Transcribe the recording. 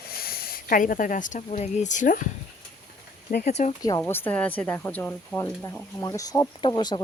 কারি পাতার গাছটা পড়ে গিয়েছিল, দেখেছো কি অবস্থা হয়ে আছে? দেখো জল ফল, দেখো আমাকে সবটা পরিষ্কার।